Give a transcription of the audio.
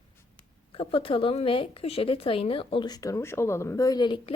Kapatalım ve köşe detayını oluşturmuş olalım. Böylelikle.